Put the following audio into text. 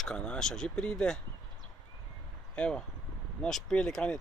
Naša že pride. Evo, naš pelikan je.